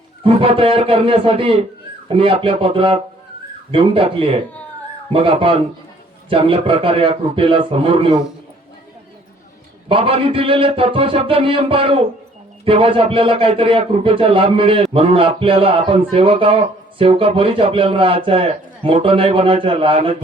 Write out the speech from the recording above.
कृपा तयार करण्यासाठी आणि आपल्या पदरात देऊन टाकली आहे. मग आपण चांगल्या प्रकारे या कृपेला समोर नेऊ, बाबांनी दिलेले तत्व शब्द नियम पाळू, तेव्हाच आपल्याला काहीतरी या कृपेचा लाभ मिळेल. म्हणून आपल्याला आपण सेवक आहोत, सेवकापरीच आपल्याला राहायचं आहे. मोठं नाही बनायचं, लहानच.